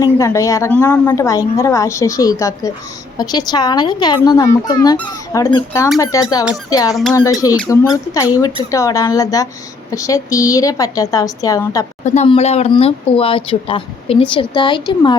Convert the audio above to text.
കണ്ടോ, ഇറങ്ങണം പറഞ്ഞിട്ട് ഭയങ്കര വാശിയാണ് ഷെയ്ഖാക്ക്. പക്ഷേ ചാണകം കാരണം നമുക്കൊന്ന് അവിടെ നിൽക്കാൻ പറ്റാത്ത അവസ്ഥയായിരുന്നു കണ്ടോ. ഷെയ്ഖുമോൾക്ക് കൈവിട്ടിട്ട് ഓടാനുള്ളതാ, പക്ഷേ തീരെ പറ്റാത്ത അവസ്ഥയായിരുന്നു കേട്ടോ. അപ്പം നമ്മൾ അവിടെ നിന്ന് പോവാ വെച്ചുട്ടാ. പിന്നെ ചെറുതായിട്ട് മഴ.